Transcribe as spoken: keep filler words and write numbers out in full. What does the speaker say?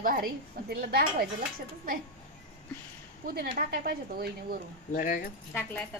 भारी, पण तिला दाखवायचं लक्षातच नाही. पुदिना टाकाय पाहिजे होतं वहिनी वरून. नाही काय का? टाकलाय.